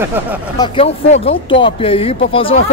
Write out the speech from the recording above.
Aqui é um fogão top aí pra fazer uma